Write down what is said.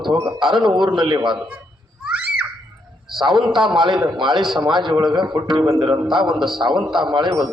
ಹೋಗಿ ಅರಣ ಊರಿನಲ್ಲಿ ವಾದ. ಸಾವಂತ ಮಾಳಿ ಸಮಾಜ ಒಳಗ ಹುಟ್ಟಿ ಬಂದಿರಂತ ಒಂದು ಸಾವಂತ ಮಾಳಿ.